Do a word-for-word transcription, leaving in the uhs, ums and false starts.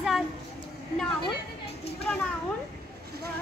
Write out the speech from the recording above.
Are noun, pronoun.